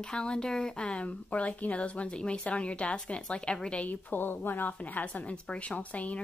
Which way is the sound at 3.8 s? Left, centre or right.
Left.